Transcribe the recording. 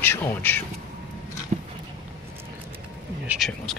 Charge. Let me just check what's